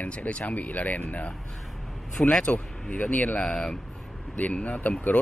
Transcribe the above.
Sẽ được trang bị là đèn full LED rồi, thì tất nhiên là đến tầm cross.